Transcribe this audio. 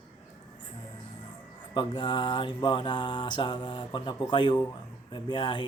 Pag halimbawa nasa na po kayo, biyahe.